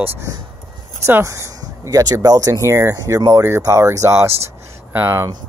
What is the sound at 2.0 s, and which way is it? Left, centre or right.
Speech, right.